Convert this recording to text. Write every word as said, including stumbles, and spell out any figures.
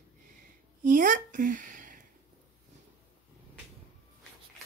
Yeah.